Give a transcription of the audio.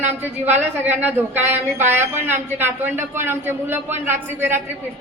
आमच्या जीवाला सगळ्यांना धोका आहे. आम्ही बाया पण, आमचे नातवंड पण, आमचे मुलं पण रात्री बेरात्री फिरतात.